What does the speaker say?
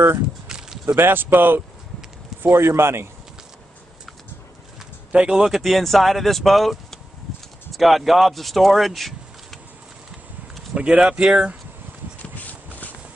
The best boat for your money. Take a look at the inside of this boat. It's got gobs of storage. I'm gonna get up here.